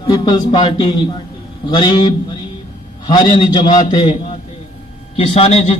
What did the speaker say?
پیپلز پارٹی غریب ہاریاں دی جماعت ہے، کسانیں دی۔